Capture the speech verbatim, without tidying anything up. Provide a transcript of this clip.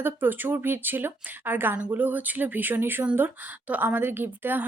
তো প্রচুর ভিড় ছিল আর গানগুলোও হচ্ছিলো ভীষণই সুন্দর। তো আমাদের গিফট দেওয়া।